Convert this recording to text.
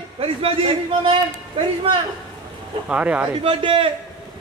Karishma ji, Karishma ma'am, Karishma. आ रहे आ रहे। Happy birthday.